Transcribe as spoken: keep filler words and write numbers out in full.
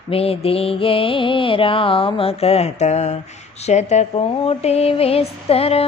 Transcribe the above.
విధియే రామకథ శతకోటి విస్తర.